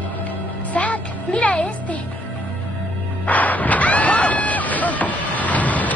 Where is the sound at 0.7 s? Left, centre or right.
Left.